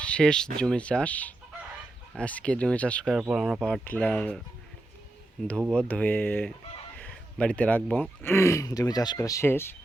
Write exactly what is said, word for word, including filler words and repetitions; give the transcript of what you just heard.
শেষ জমি চাষ। আজকে জমি চাষ করার পর আমরা পাওয়ার টিলার ধুবো, ধুয়ে বাড়িতে রাখবো। জমি চাষ করা শেষ।